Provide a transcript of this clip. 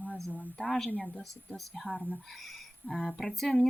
Завантаження досить гарно працює. Мені.